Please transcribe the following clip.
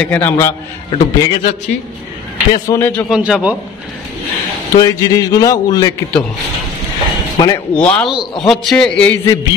দেখেন আমরা একটু বেগে যাচ্ছি, পেছনে যখন যাব তো এই জিনিসগুলো উল্লেখিত, মানে ওয়াল হচ্ছে এই যে।